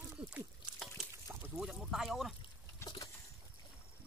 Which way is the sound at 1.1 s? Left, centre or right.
Right.